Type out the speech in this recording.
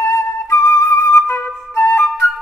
(no speech)